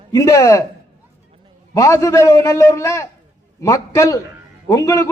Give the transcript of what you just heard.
இந்த வாசுதேவநல்லூர்ல மக்கள் உங்களுக்கு.